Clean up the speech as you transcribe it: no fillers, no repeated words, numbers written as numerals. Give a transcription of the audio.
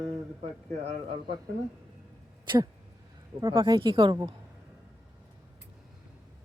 আর পাকবে না? ওরা পাখায় কি করব?